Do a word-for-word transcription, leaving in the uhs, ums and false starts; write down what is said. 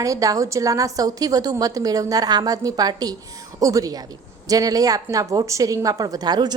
દાહોદ જિલ્લાના સૌથી વધુ મત મેળવનાર આમ આદમી પાર્ટી ઉભરી આવી, જેને લઈ આપના વોટ શેરિંગમાં પણ વધારો.